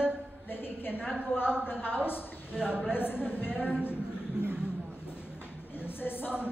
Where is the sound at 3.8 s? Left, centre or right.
Left.